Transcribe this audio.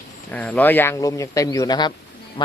ล้อยางลมยังเต็มอยู่นะครับ